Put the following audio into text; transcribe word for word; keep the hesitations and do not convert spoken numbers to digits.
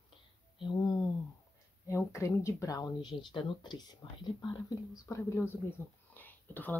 É um, é um creme de brownie, gente, da Nutrissima. Ele é maravilhoso, maravilhoso mesmo. Eu tô falando.